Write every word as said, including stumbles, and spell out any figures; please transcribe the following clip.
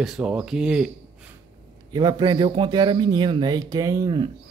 Pessoal, aqui ele aprendeu quando era menino, né? E quem...